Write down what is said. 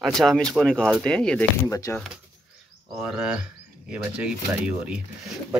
अच्छा, हम इसको निकालते हैं। ये देखें बच्चा, और ये बच्चे की पलाई हो रही है।